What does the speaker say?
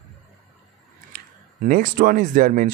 Next one is there mentioned.